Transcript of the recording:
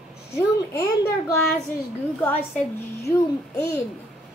Zoom in their glasses, Google. I said zoom in.